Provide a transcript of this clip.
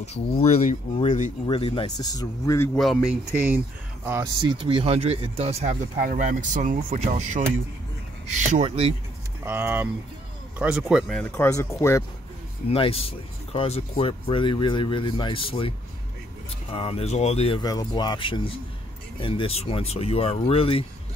Looks really, really, really nice. This is a really well-maintained C300. It does have the panoramic sunroof, which I'll show you shortly. Car's equipped, man. The car's equipped nicely. Car's equipped really, really, really nicely. There's all the available options in this one. So you are really